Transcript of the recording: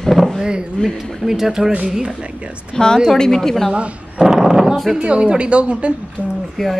मीठा थोड़ा दीदी। हाँ, थोड़ी मीठी बनाओ। हाँ, पीती होगी थोड़ी, दो घूंट। तो क्या?